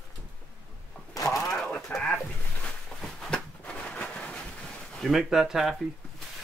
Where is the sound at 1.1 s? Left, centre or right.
Left.